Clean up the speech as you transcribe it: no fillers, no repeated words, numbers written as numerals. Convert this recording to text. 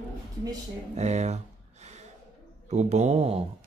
Que mexeram. É. O bom.